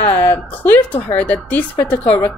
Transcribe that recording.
clear to her that this particular